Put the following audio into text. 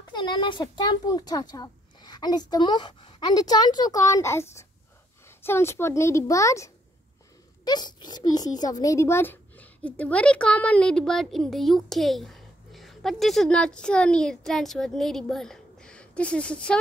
Known as a Kampung Chow Chow, and it's also called as seven-spot ladybird. This species of ladybird is the very common ladybird in the UK. But this is not certainly a transferred ladybird. This is a